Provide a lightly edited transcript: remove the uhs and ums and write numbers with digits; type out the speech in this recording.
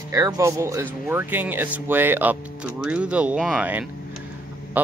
Air bubble is working its way up through the line.